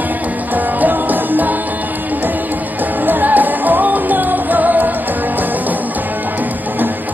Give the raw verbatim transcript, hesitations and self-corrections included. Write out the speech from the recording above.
Don't remind me that I own no gold.